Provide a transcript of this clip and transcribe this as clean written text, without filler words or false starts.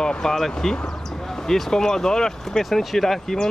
Opala aqui. E esse Comodoro, acho que tô pensando em tirar aqui, mas